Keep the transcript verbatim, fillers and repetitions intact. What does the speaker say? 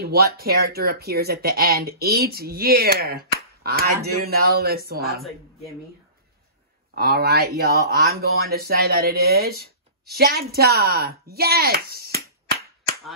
What character appears at the end each year? I do know this one. That's a gimme. All right, y'all. I'm going to say that it is Santa. Yes!